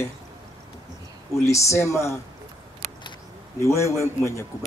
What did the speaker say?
Ulisema ni wewe mwenye.